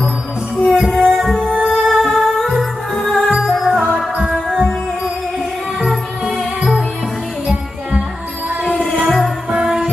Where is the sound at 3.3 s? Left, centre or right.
Centre.